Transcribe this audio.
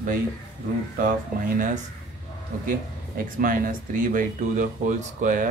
By root of minus, okay, x minus 3 by 2 the whole square.